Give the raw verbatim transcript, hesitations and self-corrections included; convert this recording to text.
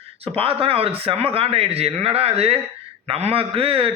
So பார்த்தோன்னே அவருக்கு செம்ம காண்டாயிடுச்சு. என்னடா இது, நமக்கு.